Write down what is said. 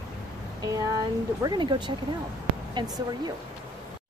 And we're gonna go check it out. And so are you.